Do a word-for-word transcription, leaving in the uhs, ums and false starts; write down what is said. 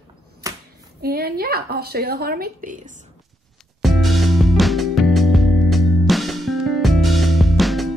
And yeah, I'll show you how to make these.